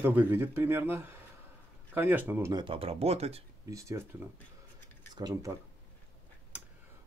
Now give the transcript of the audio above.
Это выглядит примерно. Конечно, нужно это обработать, естественно, скажем так.